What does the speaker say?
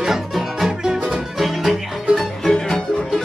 (no speech)